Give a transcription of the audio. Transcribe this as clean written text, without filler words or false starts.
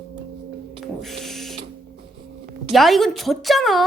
오씨. 야, 이건 졌잖아.